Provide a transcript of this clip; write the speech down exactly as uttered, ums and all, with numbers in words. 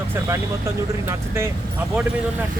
ఒకసారి బండి మొత్తం చూడండి. నచ్చితే ఆ బోర్డు మీద ఉన్న.